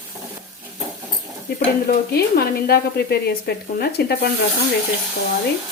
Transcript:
ఇప్పుడు ఇందులోకి మనం ఇందాక ప్రిపేర్ చేసి పెట్టుకున్న చింతపండు రసం వేసేసుకోవాలి.